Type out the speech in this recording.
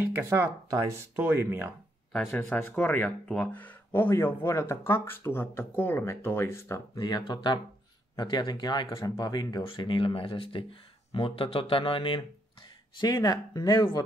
Ehkä saattaisi toimia tai sen saisi korjattua. Ohje on vuodelta 2013 ja no tietenkin aikaisempaa Windowsin ilmeisesti, mutta siinä.